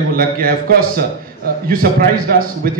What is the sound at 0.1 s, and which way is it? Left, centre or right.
A man's voice, right.